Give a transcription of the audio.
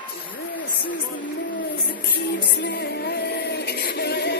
This is the noise that keeps me awake.